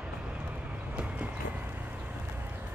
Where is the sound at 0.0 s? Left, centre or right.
Right.